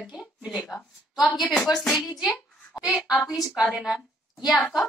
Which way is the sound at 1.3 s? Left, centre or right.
Centre.